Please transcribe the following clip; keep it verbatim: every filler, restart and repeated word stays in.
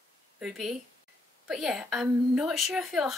Would be. But yeah, I'm not sure I feel a